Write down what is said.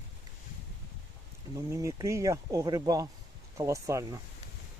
Ну, мімікрія у гриба колосальна.